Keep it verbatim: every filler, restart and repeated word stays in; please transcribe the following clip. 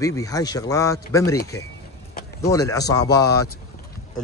حبيبي هاي شغلات بأمريكا، ذول العصابات.